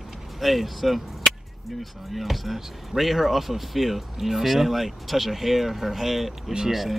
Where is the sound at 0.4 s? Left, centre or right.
Centre.